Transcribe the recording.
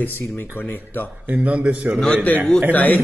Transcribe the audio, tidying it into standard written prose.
Decirme con esto? ¿En dónde se ordena? ¿No te gusta?